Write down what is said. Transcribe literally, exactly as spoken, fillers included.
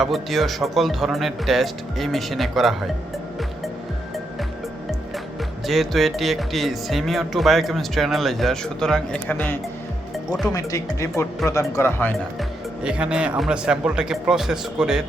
যাবতীয় সকল ধরনের টেস্ট এই মেশিনে করা হয়। যেহেতু এটি একটি semi auto biochemistry analyser, সুতরাং এখানে অটোমেটিক রিপোর্ট প্রদান করা হয় না। এখানে আমরা স্যাম্পলটাকে প্রসেস করে।